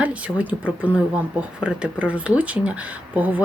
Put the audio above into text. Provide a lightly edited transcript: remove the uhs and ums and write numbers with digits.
Сьогодні пропоную вам поговорити про розлучення, поговорити.